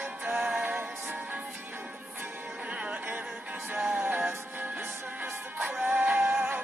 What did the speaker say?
Dice. Feel the fear in my enemy's eyes. Listen as the crowd.